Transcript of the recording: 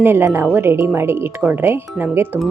ಇದನ್ನೆಲ್ಲ ನಾವು ರೆಡಿ ಮಾಡಿ ಇಟ್ಕೊಂಡ್ರೆ ನಮಗೆ ತುಂಬ.